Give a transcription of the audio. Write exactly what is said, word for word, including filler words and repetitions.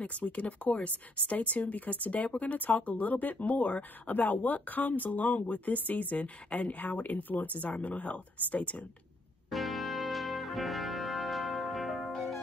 Next week. And of course, stay tuned because today we're gonna talk a little bit more about what comes along with this season and how it influences our mental health. Stay tuned.